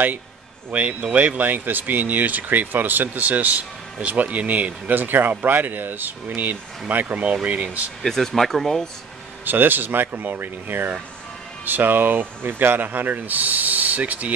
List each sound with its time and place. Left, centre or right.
0.7 s speech: right
8.0 s speech: centre
9.4 s speech: right